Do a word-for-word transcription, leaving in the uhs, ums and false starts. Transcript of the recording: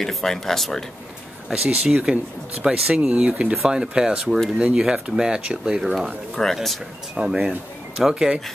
Define password. I see. So you can, by singing, you can define a password, and then you have to match it later on. Correct. That's correct. Oh, man. Okay.